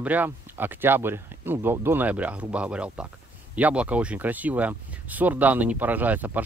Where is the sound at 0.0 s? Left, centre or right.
Centre.